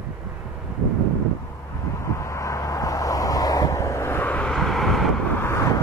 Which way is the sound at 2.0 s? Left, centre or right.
Left.